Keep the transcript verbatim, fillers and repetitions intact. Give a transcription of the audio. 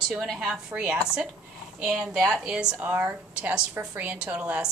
Two and a half free acid, and that is our test for free and total acid.